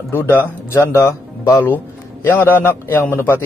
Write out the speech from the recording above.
duda, janda, balu yang ada anak yang menepati